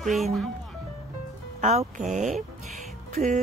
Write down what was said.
Green. Okay. Put.